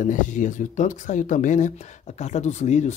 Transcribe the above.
Energias, viu? Tanto que saiu também, né, a carta dos lírios.